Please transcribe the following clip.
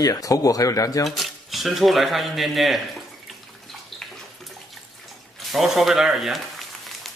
草果还有凉姜，生抽来上一点点，然后稍微来点盐。